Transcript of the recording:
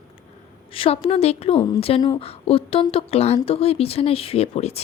স্বপ্ন দেখলুম যেন অত্যন্ত ক্লান্ত হয়ে বিছানায় শুয়ে পড়েছি।